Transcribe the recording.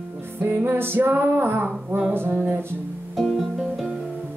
Were famous, your heart was a legend.